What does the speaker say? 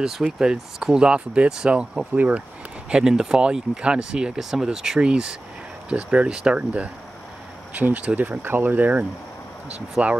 This week, but it's cooled off a bit, so hopefully we're heading into fall. You can kind of see, I guess, some of those trees just barely starting to change to a different color there, and some flowers.